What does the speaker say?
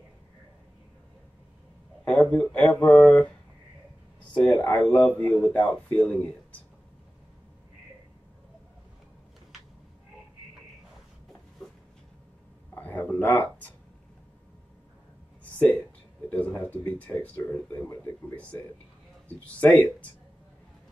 Have you ever said I love you without feeling it? I have not said. It doesn't have to be text or anything, but it can be said. Did you say it?